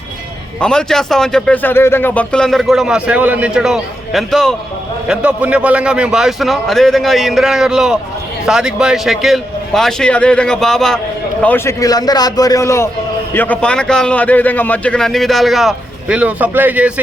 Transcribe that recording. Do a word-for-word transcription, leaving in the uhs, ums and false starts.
అమలు చేస్తామని చెప్పేసి, అదేవిధంగా భక్తులందరికీ కూడా మా సేవలు అందించడం ఎంతో ఎంతో పుణ్యఫలంగా మేము భావిస్తున్నాం. అదేవిధంగా ఈ ఇందిరానగర్లో సాదిక్ బాయ్, షకీల్, పాషి, అదేవిధంగా బాబా, కౌశిక్ వీళ్ళందరి ఆధ్వర్యంలో ఈ యొక్క పానకాలను, అదేవిధంగా మజ్జిగను అన్ని విధాలుగా వీళ్ళు సప్లై చేసి.